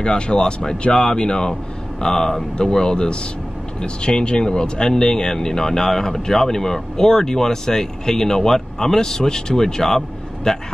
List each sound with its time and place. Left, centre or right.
0.0 s speech: left